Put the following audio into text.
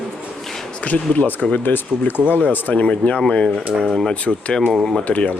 Скажіть, будь ласка, ви десь публікували останніми днями на цю тему матеріали?